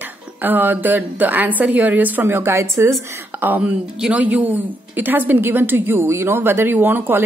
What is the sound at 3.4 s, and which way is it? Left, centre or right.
Speech, right.